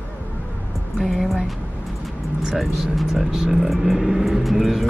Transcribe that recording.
Everybody. Type shit like that. Move this.